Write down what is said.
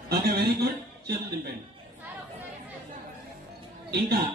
Okay, very good. చేతులు దింపేయండి. ఇంకా.